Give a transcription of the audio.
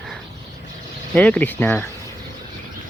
હે Krishna.